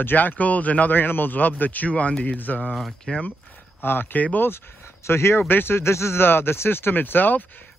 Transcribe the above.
Jackals and other animals love to chew on these cables. So here, basically, this is the system itself.